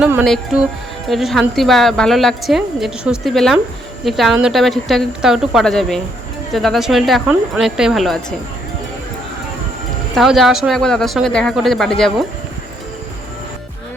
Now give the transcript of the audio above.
মানে একটু একটু শান্তি বা ভালো লাগছে, যে একটু স্বস্তি পেলাম, যে একটু আনন্দটা এবার ঠিকঠাক তাও একটু করা যাবে। তো দাদার শরীরটা এখন অনেকটাই ভালো আছে। তাও যাওয়ার সময় একবার দাদার সঙ্গে দেখা করে বাড়ি যাব।